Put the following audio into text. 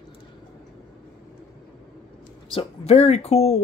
So very cool.